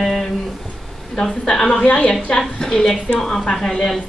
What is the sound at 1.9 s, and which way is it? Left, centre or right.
Speech, left.